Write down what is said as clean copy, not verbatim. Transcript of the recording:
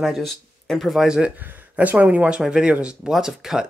I just improvise it. That's why when you watch my videos, there's lots of cuts.